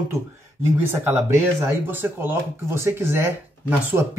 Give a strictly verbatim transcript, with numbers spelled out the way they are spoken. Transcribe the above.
Linguiça calabresa, aí você coloca o que você quiser na sua pizza.